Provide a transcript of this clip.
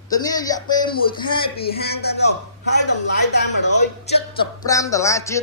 ធានារយៈពេល1ខែពីហាងតែម្ដងហើយតម្លៃតែ175ដុល្លារជា។